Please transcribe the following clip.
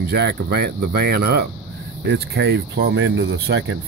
Jack the van up. It's caved plumb into the second